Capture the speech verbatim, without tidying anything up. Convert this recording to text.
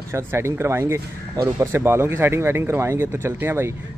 शायद सेटिंग करवाएंगे और ऊपर से बालों की सेटिंग वेटिंग करवाएंगे। तो चलते हैं भाई।